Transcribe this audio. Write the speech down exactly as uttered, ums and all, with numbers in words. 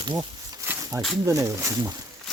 아, 힘드네요, 정말.